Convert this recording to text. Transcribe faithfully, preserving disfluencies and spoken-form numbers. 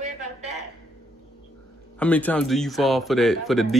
Worry about that. How many times do you fall for that for the